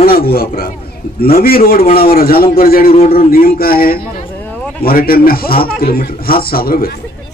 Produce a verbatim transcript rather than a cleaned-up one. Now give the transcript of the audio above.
हुआ परा नवी रोड बनावा जालम करजाड़ी रोड रो नियम का है मारे टाइम में सात किलोमीटर हाथ साल रो बेतो।